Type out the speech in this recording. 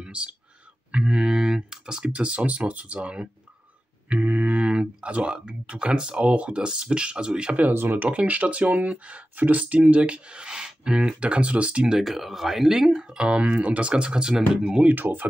Nimmst. Was gibt es sonst noch zu sagen? Also du kannst auch das Switch, also ich habe ja so eine Dockingstation für das Steam Deck. Da kannst du das Steam Deck reinlegen und das Ganze kannst du dann mit dem Monitor verbinden.